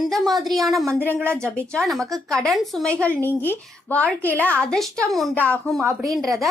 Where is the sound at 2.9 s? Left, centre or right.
Centre.